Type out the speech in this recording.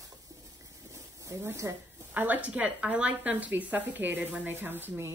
They like to, I like them to be suffocated when they come to me.